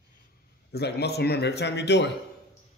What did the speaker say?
It's like muscle memory. Every time you do it,